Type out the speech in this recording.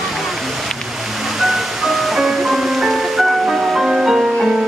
А куди покришити так?